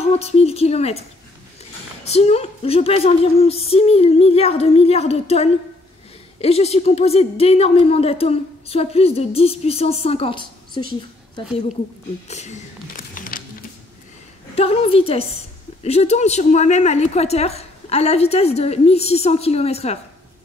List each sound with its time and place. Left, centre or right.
0.0 s a woman's voice: centre
2.0 s a woman's voice: left
12.3 s a sound: left
14.5 s a woman's voice: centre